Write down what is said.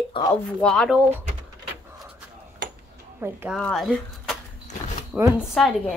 Of waddle. Oh my god. We're inside again.